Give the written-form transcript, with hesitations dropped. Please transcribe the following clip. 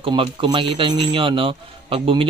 Kung makikita niyo, no, pag bumili